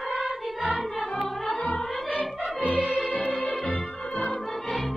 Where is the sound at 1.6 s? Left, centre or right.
Left.